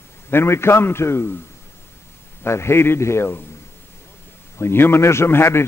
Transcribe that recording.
Then we come to that hated hell. When humanism had its